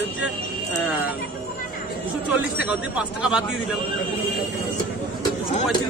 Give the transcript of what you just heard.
হচ্ছে 240 টাকা, ওতে 5 টাকা বাদ দিয়ে দিলাম, 235।